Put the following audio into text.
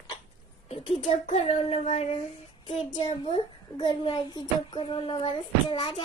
कि जब corona virus के जब गर्मी आएगी, जब कोरोना वायरस चला जाए।